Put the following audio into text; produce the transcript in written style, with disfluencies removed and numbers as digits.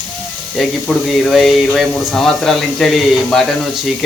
ఇక ఇప్పుడు 20-23 సంవత్సరాల నుంచి మటన్ చికెన్.